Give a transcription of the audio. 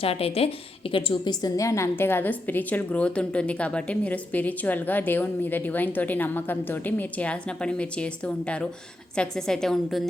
Chart అయితే ఇక్కడ చూపిస్తుంది. అండ్ అంతేకాదు, స్పిరిచువల్ గ్రోత్ ఉంటుంది కాబట్టి మీరు స్పిరిచువల్గా దేవుని మీద డివైన్ తోటి నమ్మకంతో మీరు చేయాల్సిన పని మీరు చేస్తూ ఉంటారు, సక్సెస్ అయితే ఉంటుంది.